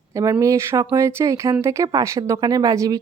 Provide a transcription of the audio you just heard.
এবার মেয়ের শখ হয়েছে এখান থেকে পাশের দোকানে বাজি।